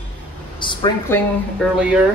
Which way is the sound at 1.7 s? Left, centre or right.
Centre.